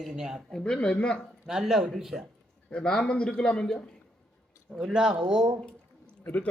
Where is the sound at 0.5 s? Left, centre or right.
Centre.